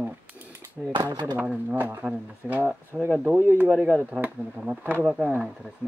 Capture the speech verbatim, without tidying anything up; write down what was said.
の会社ではあるのはわかるんですが、それがどういう言われがあるトラックなのか全くわからないとですね。